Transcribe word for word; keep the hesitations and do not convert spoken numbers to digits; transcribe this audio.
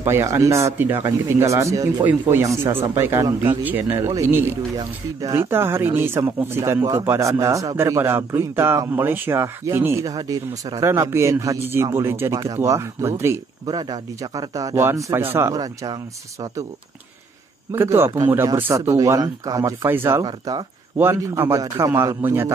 Supaya anda tidak akan ketinggalan info-info yang saya sampaikan di channel ini. Berita hari ini saya mau kongsikan kepada anda daripada Berita Malaysia Kini. Kerana P N Hajiji boleh jadi ketua menteri. Berada di Jakarta dan Wan sedang Faisal merancang sesuatu. Ketua Pemuda Bersatu Wan Ahmad Faizal Wan Ahmad Kamal menyatakan.